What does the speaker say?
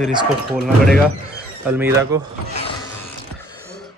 फिर इसको खोलना पड़ेगा अलमीरा को।